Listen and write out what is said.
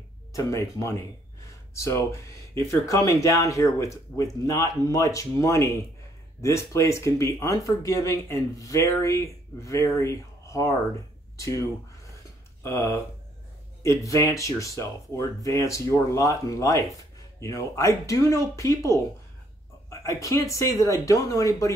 to make money. So if you're coming down here with not much money, this place can be unforgiving and very, very hard to advance yourself or advance your lot in life. You know, I do know people. I can't say that I don't know anybody.